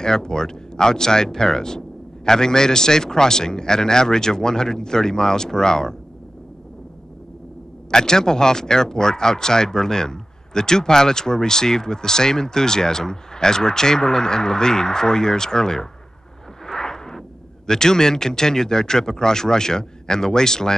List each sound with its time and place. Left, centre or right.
0.0 s speech: left
7.9 s speech: left
16.6 s a sound: left
17.6 s speech: left